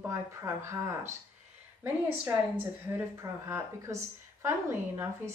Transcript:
By ProHeart. Many Australians have heard of ProHeart because, funnily enough, he's